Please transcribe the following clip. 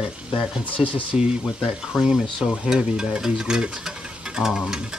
That consistency with that cream is so heavy that these grits